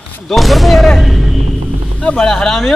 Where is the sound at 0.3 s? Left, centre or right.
Centre.